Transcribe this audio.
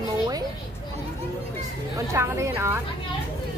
មួយអូនចង់រៀនអត់?